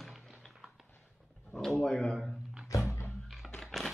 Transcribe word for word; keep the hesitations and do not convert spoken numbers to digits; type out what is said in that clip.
Oh my God.